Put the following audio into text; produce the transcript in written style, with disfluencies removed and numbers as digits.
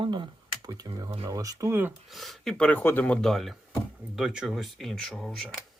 Потім його налаштую. І переходимо далі до чогось іншого вже.